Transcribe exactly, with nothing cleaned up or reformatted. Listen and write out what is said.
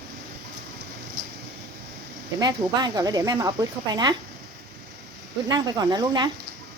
เดี๋ยวแม่ถูบ้านก่อนแล้วเดี๋ยวแม่มาเอาปื๊ดเข้าไปนะ ปื๊ดนั่งไปก่อนนะลูกนะ